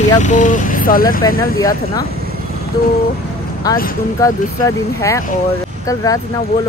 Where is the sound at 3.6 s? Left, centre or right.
Centre.